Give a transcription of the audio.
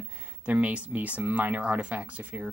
There may be some minor artifacts if you're